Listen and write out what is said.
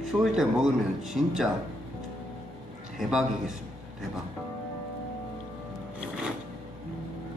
추울 때 먹으면 진짜 대박이겠습니다. 대박.